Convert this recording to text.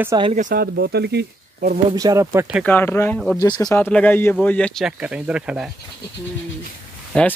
साहिल के साथ बोतल की, और वो बेचारा पट्ठे काट रहा है, और जिसके साथ लगाई है वो ये चेक करें इधर खड़ा है। ऐसे।